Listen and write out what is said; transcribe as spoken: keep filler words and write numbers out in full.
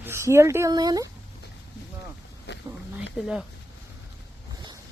শিয়াল টিয়াল নেই এনে? না। ও, নাই তাহলে।